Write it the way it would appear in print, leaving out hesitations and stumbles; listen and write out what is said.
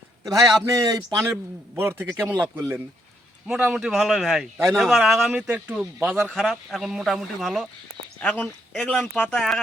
তো ভাই, আপনি এই পানের বড় থেকে কেমন লাভ করলেন? মোটামুটি ভালোই ভাই। তাই না? এবার আগামীতে একটু বাজার খারাপ, এখন মোটামুটি ভালো। এখন এগলান পাতা এক।